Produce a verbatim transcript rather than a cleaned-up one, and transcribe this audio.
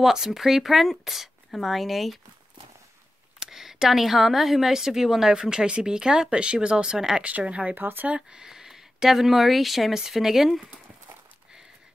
Watson preprint, Hermione. Danny Harmer, who most of you will know from Tracy Beaker, but she was also an extra in Harry Potter. Devon Murray, Seamus Finnigan.